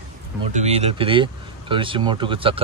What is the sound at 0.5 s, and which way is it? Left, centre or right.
Speech, right.